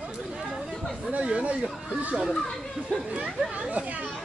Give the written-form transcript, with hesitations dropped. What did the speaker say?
那有那一个很小的。